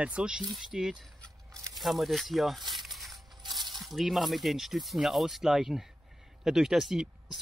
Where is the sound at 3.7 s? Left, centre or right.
Centre.